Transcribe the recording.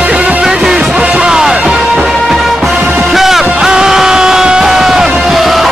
Give me the Big East. Let's ride. Cap. Ah!